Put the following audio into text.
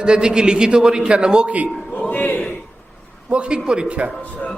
কি লিখিত পরীক্ষা না মৌখিক? মৌখিক পরীক্ষা।